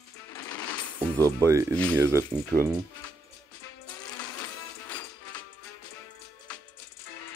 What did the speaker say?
Unser Buy-In hier retten können.